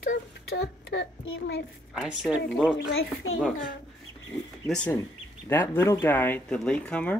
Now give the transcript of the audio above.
I said, look, look. Listen, that little guy, the latecomer.